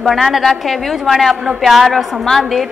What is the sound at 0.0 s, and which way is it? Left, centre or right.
A woman's voice, centre.